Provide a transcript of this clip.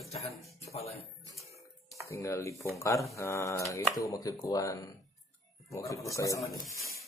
Pecahan kepalanya. Tinggal dibongkar. Nah, itu maksud kuan. Maksudku kayak gini.